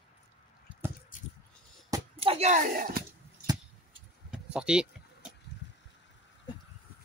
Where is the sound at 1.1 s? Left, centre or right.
Left.